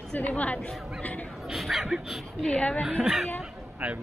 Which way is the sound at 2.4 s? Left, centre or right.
Centre.